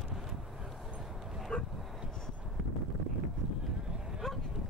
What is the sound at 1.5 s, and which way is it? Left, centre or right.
Dog, left.